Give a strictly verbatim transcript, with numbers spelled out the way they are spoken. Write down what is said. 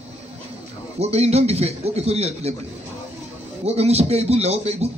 Woɓɓe i ndombi fe, woɓɓe kori lebbe, woɓɓe musidɓe e bulla, woɓɓe.